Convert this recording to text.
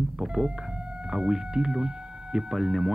Popoca, Ahuiltilon, Epalnemoan.